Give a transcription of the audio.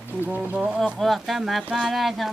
མགོན་པོ་འོག་ཏུ་མ་པ་ལ།